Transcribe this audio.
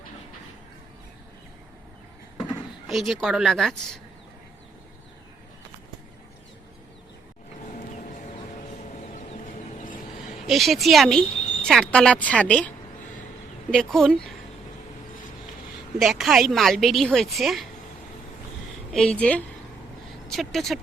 এই যে করলা গাছ। এসেছি আমি চারতলার ছাদে। দেখুন, দেখাই মালবেরি হয়েছে। এই যে ছোট্ট ছোট্ট।